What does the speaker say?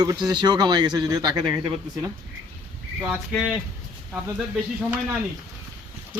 করতেছে, সেও কামাই গেছে, যদিও তাকে দেখাইতে পারতেছি না। তো আজকে আপনাদের বেশি সময় না নিই।